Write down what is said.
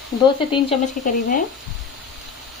2 से 3 चम्मच के करीब है।